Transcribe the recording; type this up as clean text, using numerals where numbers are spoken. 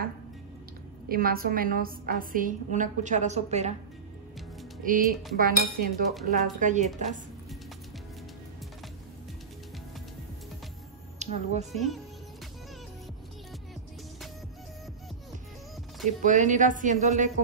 Y más o menos así, una cuchara sopera. Y van haciendo las galletas. Algo así. Y pueden ir haciéndole.